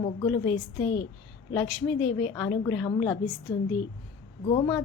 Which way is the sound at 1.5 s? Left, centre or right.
Centre.